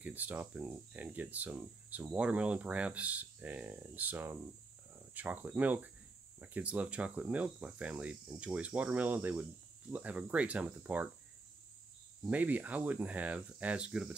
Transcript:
Could stop and get some watermelon perhaps, and some chocolate milk. My kids love chocolate milk. My family enjoys watermelon. They would have a great time at the park. Maybe I wouldn't have as good of a